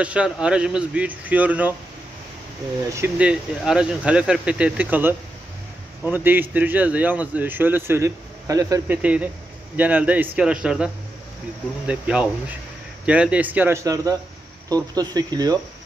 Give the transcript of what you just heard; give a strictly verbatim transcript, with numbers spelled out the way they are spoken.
Arkadaşlar, aracımız bir Fiorino. Ee, şimdi aracın kalorifer peteği tıkalı. Onu değiştireceğiz de yalnız şöyle söyleyeyim. Kalorifer peteğini genelde eski araçlarda, burnum da hep yağ olmuş. Genelde eski araçlarda torpido sökülüyor.